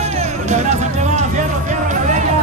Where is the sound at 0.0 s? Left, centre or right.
Centre.